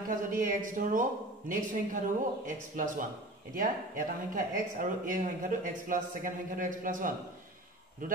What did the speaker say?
সংখ্যা যদি এক্স ধৰোঁ, নেক্সট সংখ্যাটো হ'ব x plus one. এতিয়া এটা সংখ্যা এক্স আৰু এই সংখ্যাটো x plus, second সংখ্যাটো x plus one. দুটা।